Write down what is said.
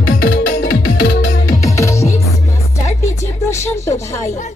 Mix master DJ Prashanta ভাই।